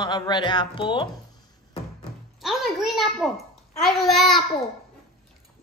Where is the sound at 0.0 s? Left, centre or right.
Centre.